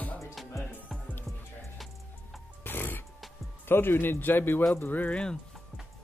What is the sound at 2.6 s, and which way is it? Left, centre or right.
Music, left.